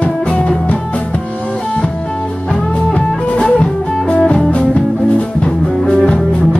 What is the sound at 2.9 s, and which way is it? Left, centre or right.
Music, centre.